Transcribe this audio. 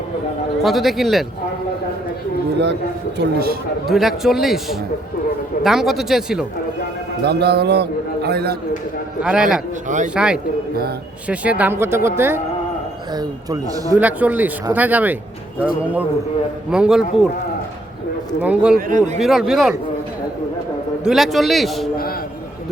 কত দিয়ে কিনলেন? 2,40,000। 2,40,000। দাম কত চেয়েছিল? দাম দেওয়া হলো 2.5 লাখ। 2.5 লাখ 60। হ্যাঁ। শেষে দাম করতে করতে এই 40। 2,40,000। কোথায় যাবে? যাবে মঙ্গলপুর। মঙ্গলপুর। মঙ্গলপুর বিরল, বিরল। 2,40,000।